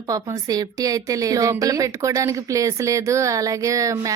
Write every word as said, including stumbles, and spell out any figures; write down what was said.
పాపం సేఫ్టీ అయితే లేదు, లోపల పెట్టుకోవడానికి ప్లేస్ లేదు. అలాగే.